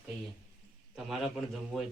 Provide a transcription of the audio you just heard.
કહીએ. તમારે પણ જમવું હોય.